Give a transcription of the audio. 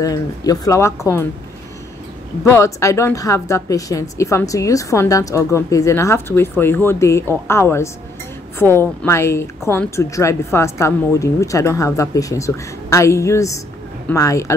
Your flour corn, but I don't have that patience. If I'm to use fondant or gumpaste, then I have to wait for a whole day or hours for my corn to dry before I start molding, which I don't have that patience. So I use my